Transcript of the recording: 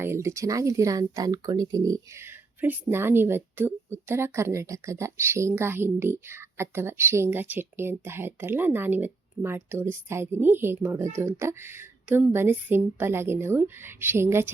ಎಲ್ಲರೂ ಚೆನ್ನಾಗಿದ್ದೀರಾ ಅಂತ ಅಂದ್ಕೊಂಡಿದ್ದೀನಿ. ಫ್ರೆಂಡ್ಸ್, ನಾನಿವತ್ತು ಉತ್ತರ ಕರ್ನಾಟಕದ ಶೇಂಗಾ ಹಿಂಡಿ ಅಥವಾ ಶೇಂಗಾ ಚಟ್ನಿ ಅಂತ ಹೇಳ್ತಾರಲ್ಲ, ನಾನಿವತ್ತು ಮಾಡಿ ತೋರಿಸ್ತಾ ಇದ್ದೀನಿ ಹೇಗೆ ಮಾಡೋದು ಅಂತ. ತುಂಬಾ ಸಿಂಪಲಾಗಿ ನಾವು ಶೇಂಗಾ.